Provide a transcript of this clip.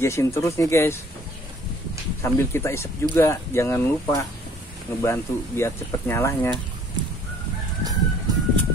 Gesin terus nih guys, sambil kita isep juga, jangan lupa ngebantu biar cepet nyalanya.